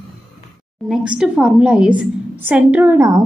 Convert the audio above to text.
Next formula is centroid of